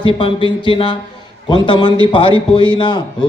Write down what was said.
పంపించిన కొంతమంది పారిపోయినా.